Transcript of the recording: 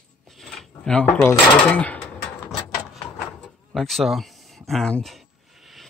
Close everything like so, and